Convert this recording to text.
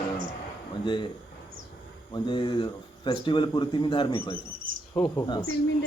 म्हणजे म्हणजे फेस्टिवलपुरती मी धार्मिक व्हायचो. हो हो हो. फिल्म.